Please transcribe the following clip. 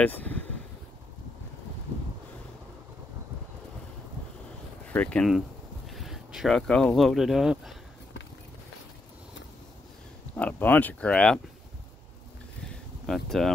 Freaking truck all loaded up. Not a bunch of crap, but